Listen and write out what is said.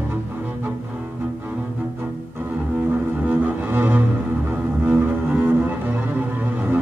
(no speech)